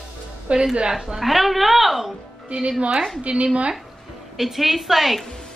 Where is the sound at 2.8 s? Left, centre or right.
Right.